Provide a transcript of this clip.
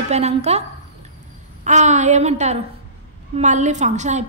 అయిపోయాక ఏమంటారు మళ్ళీ ఫంక్షన్.